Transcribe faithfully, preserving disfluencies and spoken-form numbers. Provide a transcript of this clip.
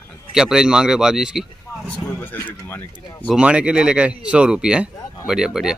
क्या प्राइस मांग रहे हो बाबू जी इसकी? इसको बस ऐसे घुमाने के लिए। घुमाने के लिए लेकर आए, सौ रुपये है। बढ़िया बढ़िया।